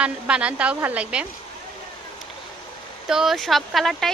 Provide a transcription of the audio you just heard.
বানান তাও ভালো লাগবে। তো সব কালারটাই।